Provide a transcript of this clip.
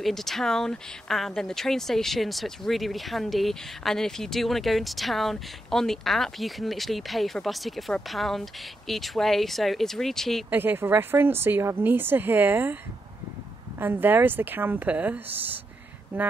Into town and then the train station, so it's really, really handy. And then if you do want to go into town, on the app you can literally pay for a bus ticket for £1 each way, so it's really cheap. Okay, for reference, so you have Nisa here and there is the campus. Now